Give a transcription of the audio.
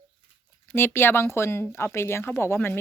เนเปียบางคนเอาไปเลี้ยงเขาบอกว่ามันไม่